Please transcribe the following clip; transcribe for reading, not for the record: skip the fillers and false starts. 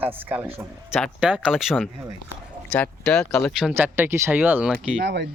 Collection. চারটা collection? হ্যাঁ ভাই। চারটা কালেকশন, চারটা কি সাইওয়াল নাকি? না ভাই।